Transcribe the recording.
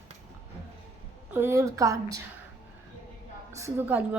ওই কাজ, শুধু কাজ।